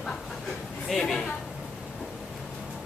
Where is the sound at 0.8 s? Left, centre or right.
Centre.